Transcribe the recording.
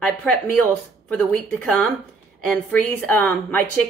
I prep meals for the week to come and freeze my chicken.